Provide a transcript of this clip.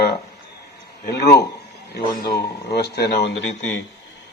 ಎಲ್ಲರೂ ಈ ಒಂದು ವ್ಯವಸ್ಥೆನ ಒಂದು ರೀತಿ.